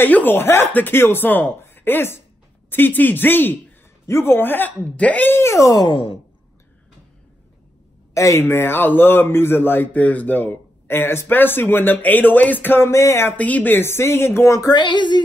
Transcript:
You gonna have to kill some. It's TTG. You gonna have, damn. Hey, man, I love music like this, though. And especially when them 808s come in after he been singing, going crazy.